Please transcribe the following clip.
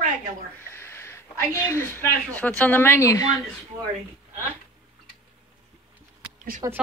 Regular. I gave him the special. So what's on the menu? One this morning. Huh? Here's what's